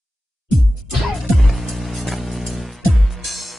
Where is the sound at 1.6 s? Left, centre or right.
Centre.